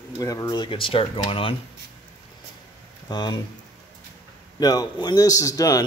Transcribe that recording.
We have a really good start going on. Now, when this is done,